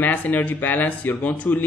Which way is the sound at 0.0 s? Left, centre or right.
Left.